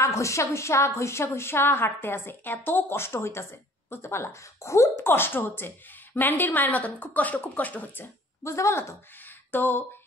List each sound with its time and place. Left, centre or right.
0.0 s a woman's voice: left
8.5 s speech: left
9.2 s a sound: left